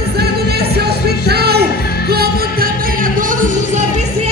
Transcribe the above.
Nesse hospital, como também a todos os oficiais.